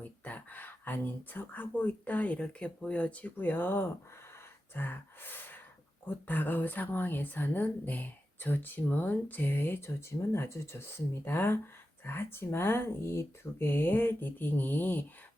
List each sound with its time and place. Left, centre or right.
0.0 s speech: left